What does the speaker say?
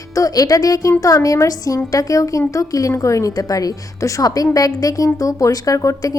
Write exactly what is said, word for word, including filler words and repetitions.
তো এটা দিয়ে কিন্তু আমি আমার সিঙ্কটাকেও কিন্তু ক্লিন করে নিতে পারি। তো শপিং ব্যাগ দিয়ে কিন্তু পরিষ্কার করতে।